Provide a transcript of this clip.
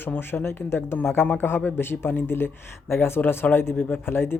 সমস্যা নেই, কিন্তু একদম মাখা মাখা হবে। বেশি পানি দিলে দেখা যাচ্ছে ওরা ছড়াই দিবে বা ফেলাই দিবে।